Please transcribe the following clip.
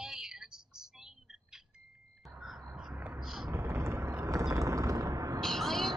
That's insane. Higher.